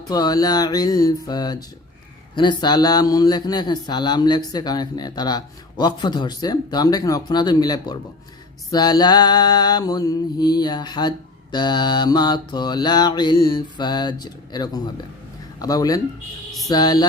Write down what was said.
মাতলাইল ফাজর। এখানে সালামুন লেখনে, এখানে সালাম লেখছে, কারণ এখানে তারা ওয়াকফ ধরছে। তো আমরা এখানে ওয়াকফ না ধরে মিলাই পড়ব। সালামুন হিয়া হাত্তা মাতলাইল ফাজর, এরকম হবে। আবার বলেন।